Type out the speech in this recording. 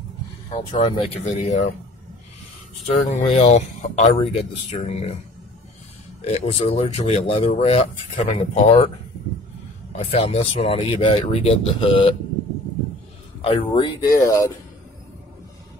I'll try and make a video. Steering wheel, I redid the steering wheel. It was originally a leather wrap coming apart. I found this one on eBay, redid the hood. I redid